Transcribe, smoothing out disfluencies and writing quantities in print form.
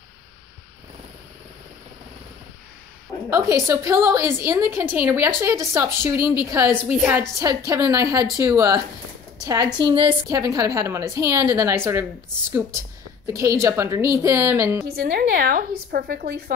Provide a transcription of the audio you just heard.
Okay, so Pillow is in the container. We actually had to stop shooting because we had, Kevin and I had to tag team this. Kevin kind of had him on his hand, and then I sort of scooped the cage up underneath him, and he's in there now. He's perfectly fine.